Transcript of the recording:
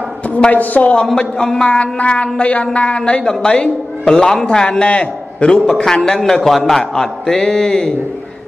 បែកសអមិចអមាណានៃអាណានៃ ដើម្បីបន្លំថាណែរូបខណ្ឌហ្នឹងនៅគ្រាន់បើអត់ទេ។